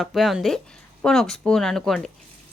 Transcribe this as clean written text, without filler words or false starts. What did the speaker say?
తక్కువే ఉంది, పోనీ ఒక స్పూన్ అనుకోండి.